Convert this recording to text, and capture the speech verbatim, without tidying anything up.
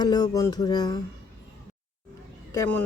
Hello বন্ধুরা, কেমন?